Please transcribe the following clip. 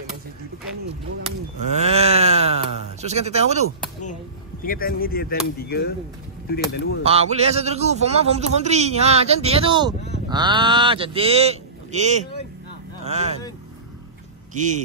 Man City bukan ni, orang ni. Ah. So sekarang tingkatan apa tu? Ni. Tingkatan ni tingkatan 3. Tu tingkatan 2. Ah, boleh lah satu regu. Form 1, form 2, form 3. Ha, cantik lah tu. Ah, cantik. Okey. Ha. Okey.